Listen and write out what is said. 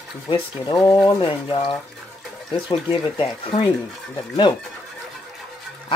Whisk it all in, y'all. This will give it that cream, the milk.